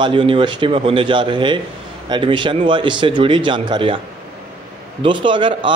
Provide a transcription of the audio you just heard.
University में होने जा रहे एडमिशन व इससे जुड़ी जानकारियाँ। दोस्तों, अगर